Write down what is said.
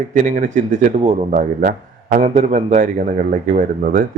വ്യക്തിനെ ഇങ്ങനെ ചിന്തിച്ചിട്ട് പോലും ഉണ്ടാകില്ല. അങ്ങനത്തെ ഒരു ബന്ധമായിരിക്കാം നിങ്ങളിലേക്ക് വരുന്നത്.